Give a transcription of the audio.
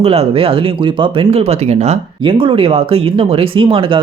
அவங்களாகவே அதுலயும் குறிப்பா பெண்கள் பார்த்தீங்கன்னா எங்களுடைய வாக்கு இந்த முறை சீமானுக்காக.